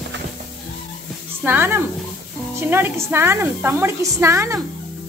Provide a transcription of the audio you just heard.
స్నానం, చిన్నోడికి స్నానం, తమ్ముడికి స్నానం.